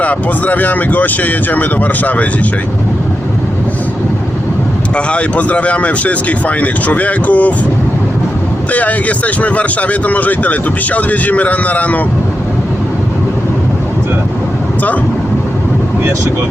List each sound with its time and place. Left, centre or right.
0.0 s speech: left
4.9 s speech: left
8.7 s speech: left